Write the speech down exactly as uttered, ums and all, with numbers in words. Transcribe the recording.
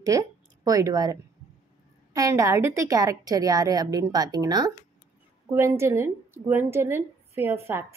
போயிடுவார். அண்ட் அடுத்த கேரக்டர் யார் அப்படின்னு பார்த்தீங்கன்னா குவெண்டலின் குவெண்டலின் ஃபியர்ஃபேக்ஸ்.